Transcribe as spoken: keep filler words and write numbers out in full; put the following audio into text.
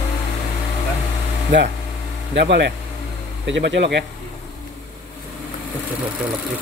Dah, udah hafal ya? Kita coba colok ya. Kita coba colok.